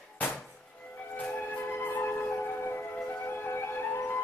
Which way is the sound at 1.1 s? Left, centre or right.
Left.